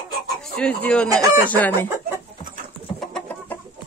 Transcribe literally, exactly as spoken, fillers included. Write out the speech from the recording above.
Все сделано этажами.